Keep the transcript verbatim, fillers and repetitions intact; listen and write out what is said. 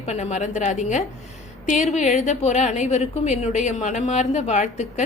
பண்ண மறந்துடாதீங்க. தேர்வு எழுத போகிற அனைவருக்கும் என்னுடைய மனமார்ந்த வாழ்த்துக்கள்.